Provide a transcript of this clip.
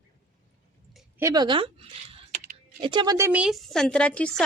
हे बघा, याच्यामध्ये मी संत्र्याची.